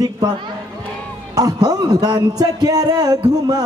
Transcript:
अहम लान्छ क्यार घुमा।